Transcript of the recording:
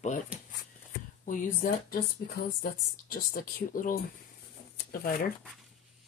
But we'll use that just because that's just a cute little divider.